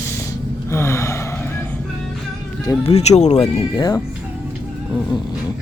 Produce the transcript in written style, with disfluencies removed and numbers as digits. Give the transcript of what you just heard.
이제 물 쪽으로 왔는데요.